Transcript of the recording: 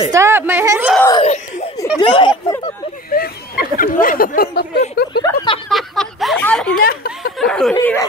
Stop, my head. Do it. No.